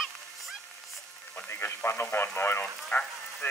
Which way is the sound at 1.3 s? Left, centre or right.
Left.